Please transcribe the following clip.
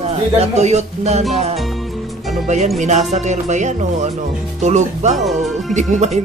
Natuyot na na ano ba yan? Minasaker ba yan? O ano? Tulog ba? O hindi mo maintindihan?